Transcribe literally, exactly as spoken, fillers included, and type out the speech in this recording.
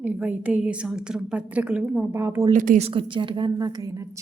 ఇవైతే ఈ సంవత్సరం పత్రికలు మా బాబోళ్ళు తీసుకొచ్చారు కానీ నాకు అవి నచ్చ.